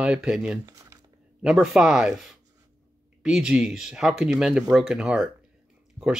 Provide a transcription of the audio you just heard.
My opinion. Number 5, Bee Gees, How Can You Mend a Broken Heart? Of course,